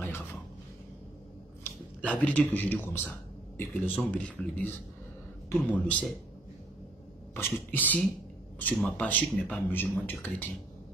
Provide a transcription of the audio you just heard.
La vérité que je dis comme ça, et que les hommes véridiques le disent, tout le monde le sait. Parce que ici, sur ma page, si tu n'es pas musulman, tu es chrétien.